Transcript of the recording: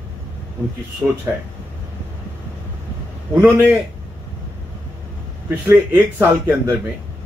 उनकी सोच है। उन्होंने पिछले एक साल के अंदर में।